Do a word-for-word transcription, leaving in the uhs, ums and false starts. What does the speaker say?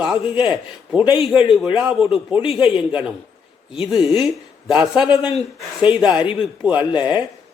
ஆகுக, புடைகெழு விழாவொடு பொலிக எங்கனம். இது தசரதன் செய்த அறிவிப்பு அல்ல.